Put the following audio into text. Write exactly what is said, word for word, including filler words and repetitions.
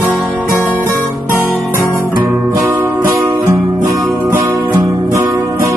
(no speech)